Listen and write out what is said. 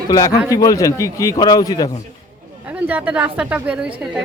তাহলে এখন কি বলছেন, কি কি করা উচিত এখন? এখন যাতে রাস্তাটা বেরোয় সেটা।